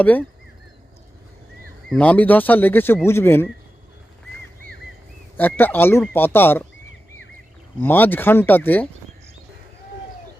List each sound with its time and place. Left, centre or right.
0.0 s speech: centre
1.9 s speech: centre
5.4 s speech: centre
7.8 s speech: centre